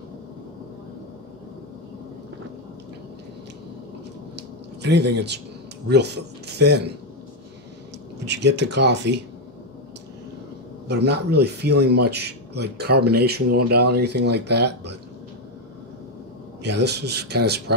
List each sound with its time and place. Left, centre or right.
4.4 s a sound: right
5.9 s speech: right
8.3 s speech: right
10.9 s speech: right
16.6 s speech: right